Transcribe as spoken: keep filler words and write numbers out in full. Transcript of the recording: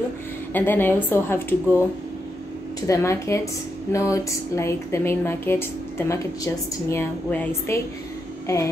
And then I also have to go to the market, not like the main market, the market just near where I stay. And